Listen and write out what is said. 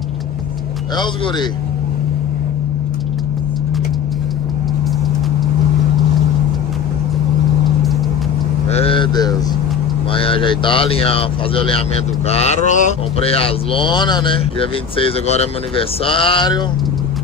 É os guri. Meu Deus. Amanhã ajeitar, alinhar, fazer o alinhamento do carro. Comprei as lonas, né? Dia 26 agora é meu aniversário.